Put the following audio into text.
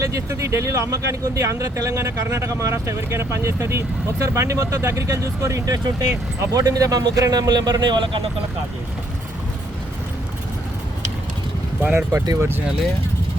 ఇస్తుంది. ఢిల్లీలో అమ్మకానికి ఉంది. ఆంధ్ర, తెలంగాణ, కర్ణాటక, మహారాష్ట్ర ఎవరికైనా పనిచేస్తుంది. ఒకసారి బండి మొత్తం దగ్గరికి వెళ్ళి చూసుకోరు. ఇంట్రెస్ట్ ఉంటే ఆ బోర్డు మీద మా ముగ్గురు నెంబర్ ఉన్నాయి, వాళ్ళకన్నా ఒకళ్ళకి కాల్ చేయండి. బానట్ పట్టి ఒరిజినల్.